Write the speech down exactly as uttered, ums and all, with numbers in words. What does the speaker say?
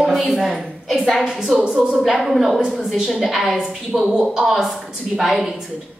Always, exactly. So, so, so black women are always positioned as people who ask to be violated.